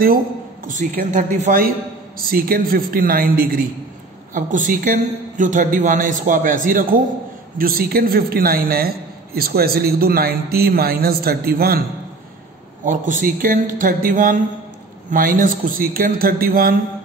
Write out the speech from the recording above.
हो cosecant 35 secant 59 degree. अब cosecant जो 31 है इसको आप ऐसे ही रखो, जो सीकेंट 59 है इसको ऐसे लिख दो 90 माइनस 31 और cosecant 31 minus cosecant 31।